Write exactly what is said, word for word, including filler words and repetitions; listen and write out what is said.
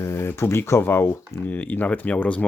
Publikował i nawet miał rozmowę.